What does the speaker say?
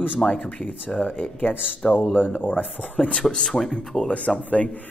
My computer, it gets stolen, or I fall into a swimming pool or something.